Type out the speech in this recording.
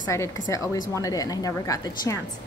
Excited because I always wanted it and I never got the chance.